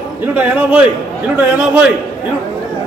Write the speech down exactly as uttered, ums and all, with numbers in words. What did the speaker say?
ఇన్నూట ఎనభై, ఇన్నూట ఎనభై.